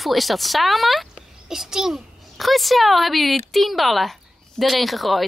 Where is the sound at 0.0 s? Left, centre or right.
Centre.